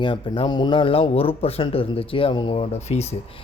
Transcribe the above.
அப்படின்னா முன்னாடிலாம் 1% இருந்துச்சு அவங்களோட ஃபீஸு.